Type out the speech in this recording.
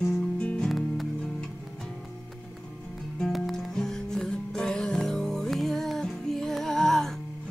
Feel the breath, oh yeah, yeah.